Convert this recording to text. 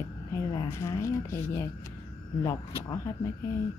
Hay là hái thì về mình lột bỏ hết mấy cái.